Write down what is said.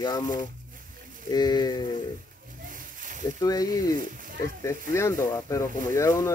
Digamos, estuve allí estudiando, pero como yo era uno